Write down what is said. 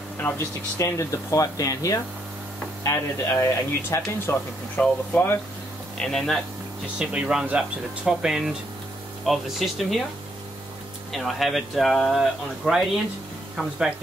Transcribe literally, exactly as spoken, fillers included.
And I've just extended the pipe down here, added a, a new tap in so I can control the flow, and then that just simply runs up to the top end of the system here, and I have it uh, on a gradient, comes back.